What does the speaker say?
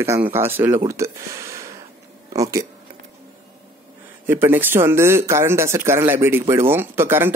இருக்காங்க காசு வெளில கொடுத்து. ஓகே, இப்போ நெக்ஸ்ட் வந்து current asset current லைபிலிட்டிக்கு போயிடுவோம். இப்போ கரண்ட்